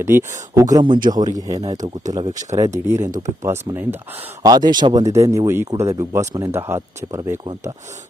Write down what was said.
ಉಗ್ರಂ ಮಂಜು ಅವರಿಗೆ ಏನಾಯಿತು ಗೊತ್ತಿಲ್ಲ ವೀಕ್ಷಕರೇ. ದಿಢೀರೆಂದು ಬಿಗ್ ಬಾಸ್ ಮನೆಯಿಂದ ಆದೇಶ ಬಂದಿದೆ, ನೀವು ಈ ಕೂಡಲೇ ಬಿಗ್ ಬಾಸ್ ಮನೆಯಿಂದ ಆಚೆ ಬರಬೇಕು ಅಂತ.